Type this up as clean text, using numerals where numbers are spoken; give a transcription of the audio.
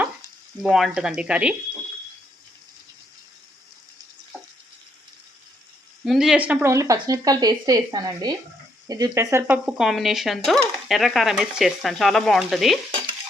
బాగుంటుందండి కర్రీ. ముందు చేసినప్పుడు ఓన్లీ పచ్చిమిరపకాయలు పేస్ట్ వేస్తానండి. ఇది పెసరపప్పు కాంబినేషన్తో ఎర్రకారం వేసి చేస్తాను, చాలా బాగుంటుంది.